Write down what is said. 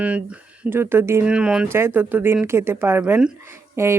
যতদিন মন চায় ততদিন খেতে পারবেন। এই।